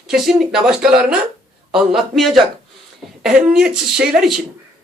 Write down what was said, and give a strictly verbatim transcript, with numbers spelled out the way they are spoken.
Kesinlikle başkalarına anlatmayacak. Ehemmiyetsiz şeyler için.